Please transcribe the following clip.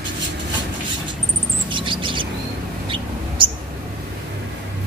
(no speech)